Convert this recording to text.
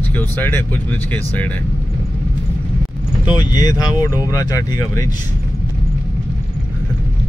के उस साइड है, कुछ ब्रिज के इस साइड है। तो ये था वो डोबरा चाठी का ब्रिज।